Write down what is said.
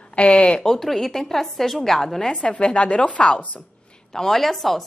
Outro item para ser julgado, né? Se é verdadeiro ou falso. Então, olha só.